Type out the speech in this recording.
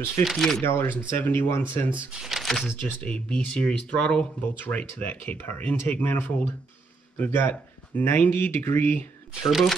Was $58.71. This is just a B-series throttle, bolts right to that Kpower intake manifold. We've got 90-degree turbo